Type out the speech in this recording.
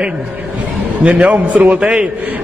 ងញាតិញោមស្រួលទេ។